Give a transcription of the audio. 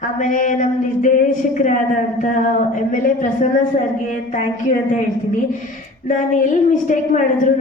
ಆಮೇಲೆ ನಮ್ಮ ನಿರ್ದೇಶಕರಾದಂಥ MLA Prasanna ಸರ್ಗೆ thank you ಅಂತ ಹೇಳ್ತೀನಿ. ನಾನು ಎಲ್ಲಿ ಮಿಸ್ಟೇಕ್ ಮಾಡಿದ್ರು.